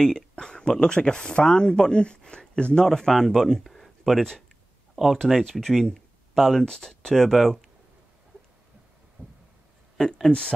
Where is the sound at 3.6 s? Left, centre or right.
Centre.